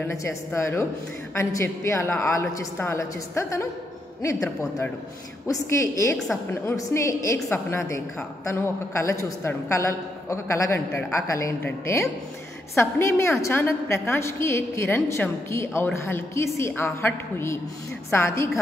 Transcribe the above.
చేస్తారు అని చెప్పి అలా ఆలోచిస్తా ఆలోచిస్తా తను నిద్రపోతాడు. ఉస్నే ఏక్ సపనా దేఖా. తను ఒక కల చూస్తాడు, ఒక కలగంటాడు. ఆ కల ఏంటంటే, सपने में अचानक प्रकाश की एक किरण चमकी और हल्की सी आहट हुई। सादी।